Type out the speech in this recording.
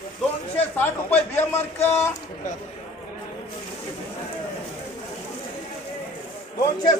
260 रुपये BM mark. 200.